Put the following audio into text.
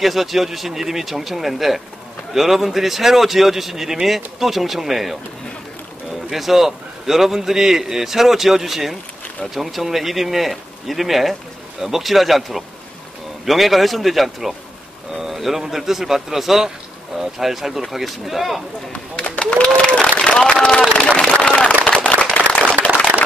께서 지어주신 이름이 정청래인데 여러분들이 새로 지어주신 이름이 또 정청래예요. 그래서 여러분들이 새로 지어주신 정청래 이름에 먹칠하지 않도록, 명예가 훼손되지 않도록 여러분들 뜻을 받들어서 잘 살도록 하겠습니다.